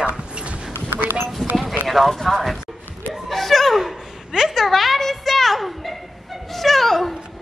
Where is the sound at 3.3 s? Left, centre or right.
Centre.